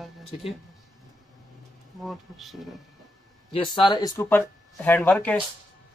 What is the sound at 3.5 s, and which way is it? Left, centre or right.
Speech, centre.